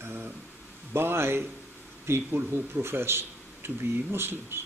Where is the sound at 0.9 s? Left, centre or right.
Right.